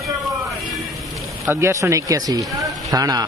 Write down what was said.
1181 ધાણા.